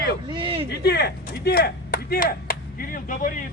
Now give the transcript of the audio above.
Іди, іди, іди! Кирил, до воріт.